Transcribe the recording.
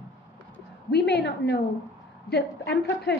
We may not know. The Emperor.